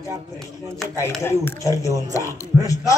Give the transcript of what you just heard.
त्या प्रश्नांचे काहीतरी उत्तर देऊन जा. प्रश्न.